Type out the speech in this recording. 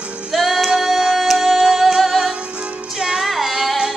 Love jazz.